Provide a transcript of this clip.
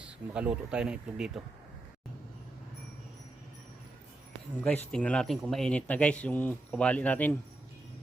Kung makaluto tayo ng itlog dito. Ayun guys, tingnan natin kung mainit na guys yung kawali natin.